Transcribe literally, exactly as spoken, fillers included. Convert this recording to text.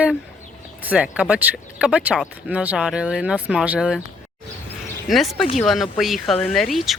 Все, кабач... кабачат нажарили, насмажили. Несподівано поїхали на річку.